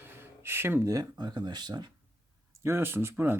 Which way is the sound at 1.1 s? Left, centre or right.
Right.